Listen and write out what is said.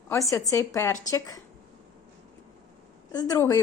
Ось оцей перчик. З другої.